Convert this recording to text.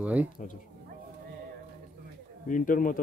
है। हजुर, विन्टरमा त।